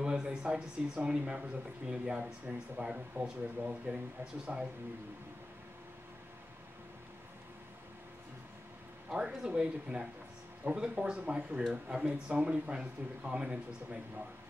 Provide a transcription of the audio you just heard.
It was a sight to see so many members of the community out experience the vibrant culture as well as getting exercise and meeting new people. Art is a way to connect us. Over the course of my career, I've made so many friends through the common interest of making art.